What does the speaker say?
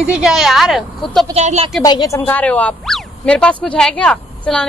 इसी क्या यार, खुद तो 50 लाख के बाइकें चमका रहे हो आप, मेरे पास कुछ है क्या चलाने?